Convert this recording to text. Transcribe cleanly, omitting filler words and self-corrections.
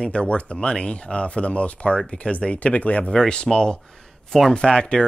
Think they're worth the money for the most part because they typically have a very small form factor.